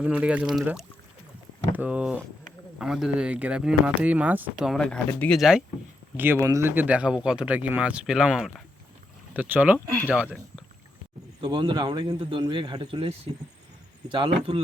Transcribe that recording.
উঠে গেছে বন্ধুরা। তো আমাদের গ্রাফিনের মাথায় মাছ। তো আমরা ঘাটের দিকে যাই, গিয়ে বন্ধুদেরকে দেখাবো কতটা কি মাছ পেলাম আমরা। তো চলো যাওয়া যাক। তো বন্ধুরা, আমরা কিন্তু দনবিয়ে ঘাটে চলে এসেছি, জালও তুললাম।